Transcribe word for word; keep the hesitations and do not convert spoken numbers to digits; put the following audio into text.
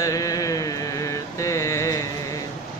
करते।